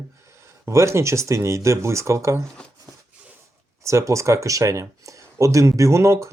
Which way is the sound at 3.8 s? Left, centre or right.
Right.